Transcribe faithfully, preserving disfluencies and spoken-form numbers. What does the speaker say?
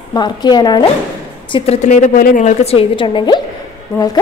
Mark ചെയ്യാനാണ്. ചിത്രത്തിലേതുപോലെ നിങ്ങൾക്ക് ചെയ്തിട്ടുണ്ടെങ്കിൽ നിങ്ങൾക്ക്.